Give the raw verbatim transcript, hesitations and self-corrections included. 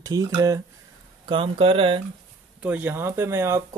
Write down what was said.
ठीक है, काम कर रहा है। तो यहाँ पे मैं आपको।